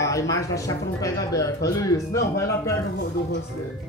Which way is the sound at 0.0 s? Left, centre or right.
Left.